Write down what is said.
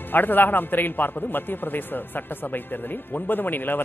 அடுத்ததாக நாம் திரையில் பார்ப்பது மத்திய பிரதேச சட்டசபை தேர்தலின் 9 மணி நிலவர.